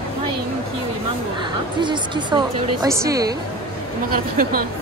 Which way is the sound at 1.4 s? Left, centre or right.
Centre.